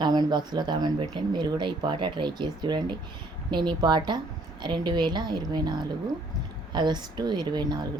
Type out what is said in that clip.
Comment బాక్స్లో comment పెట్టండి. మీరు కూడా ఈ పాట ట్రై చేసి చూడండి. నేను ఈ పాట 2024 ఆగస్టు 24.